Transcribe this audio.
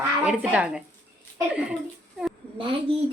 எடுத்துட்டாங்க. மேகி.